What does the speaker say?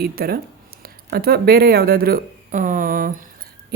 ಈ ಥರ, ಅಥವಾ ಬೇರೆ ಯಾವುದಾದ್ರೂ.